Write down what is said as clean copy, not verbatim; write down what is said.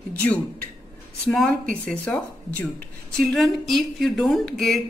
Jute. Small pieces of jute. Children, if you don't get